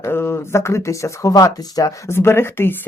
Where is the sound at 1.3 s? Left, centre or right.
Left.